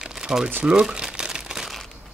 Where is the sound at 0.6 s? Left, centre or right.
Centre.